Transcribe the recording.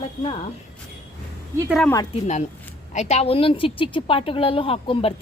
ಪಾಲಕ್ನ ಈ ಥರ ಮಾಡ್ತೀನಿ ನಾನು, ಆಯಿತಾ? ಒಂದೊಂದು ಚಿಕ್ಕ ಚಿಕ್ಕ ಚಿಕ್ಕ ಪಾಟುಗಳಲ್ಲೂ ಹಾಕ್ಕೊಂಬರ್ತೀನಿ.